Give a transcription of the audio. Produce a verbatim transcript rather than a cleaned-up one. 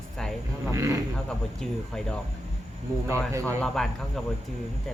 ใสเขารอบข้างเขาก็บ่จื่อข่อยดอก หมู่ ตอน แม่เธอไง เขารอบบ้านเขาก็บ่จื่อมีแต่